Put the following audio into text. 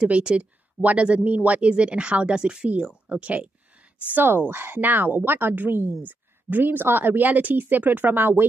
What does it mean? What is it? And how does it feel? Okay. So now, what are dreams? Dreams are a reality separate from our